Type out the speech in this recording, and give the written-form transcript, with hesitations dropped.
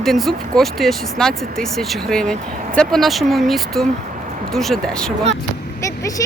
Один зуб коштує 16 тисяч гривень. Це по нашому місту дуже дешево. Підпишіться.